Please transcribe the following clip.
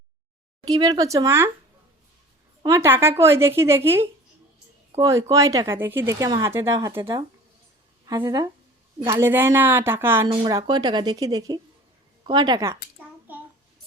কি বের করছো মা? আমার টাকা কই? দেখি দেখি, কই কয় টাকা? দেখি দেখি, আমার হাতে দাও, হাতে দাও, হাতে দাও। গালে দেয় না টাকা, নোংরা। কয় টাকা দেখি দেখি, কয় টাকা?